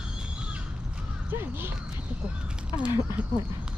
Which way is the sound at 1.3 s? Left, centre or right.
Right.